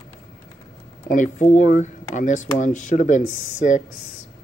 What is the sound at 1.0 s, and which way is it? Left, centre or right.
Speech, left.